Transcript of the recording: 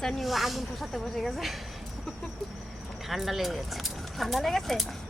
আগুন পোষাতে বসে গেছে। ঠান্ডা লেগে গেছে। ঠান্ডা লেগেছে?